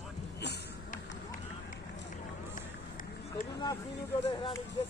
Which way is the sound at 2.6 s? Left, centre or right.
Left.